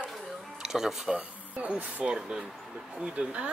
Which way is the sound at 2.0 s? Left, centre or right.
Centre.